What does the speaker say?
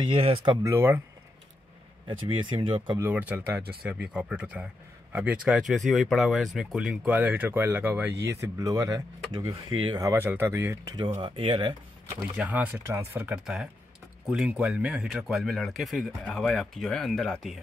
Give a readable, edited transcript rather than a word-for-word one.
ये है इसका ब्लोअर, HVAC में जो आपका ब्लोअर चलता है जिससे अभी ऑपरेट होता है। अभी इसका HVAC वही पड़ा हुआ है, इसमें cooling coil heater coil लगा हुआ है। ये सिर्फ ब्लोअर है जो कि हवा चलता है, तो ये जो एयर है वो यहाँ से ट्रांसफ़र करता है कूलिंग कॉइल में, हीटर कॉइल में लड़के फिर हवा आपकी जो है अंदर आती है।